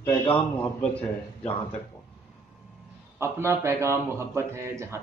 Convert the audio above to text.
पैगाम मोहब्बत है जहाँ तक पहुँचे। अपना पैगाम मोहब्बत है जहाँ।